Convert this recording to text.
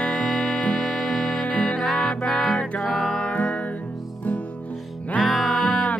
And high-powered cars. Now I've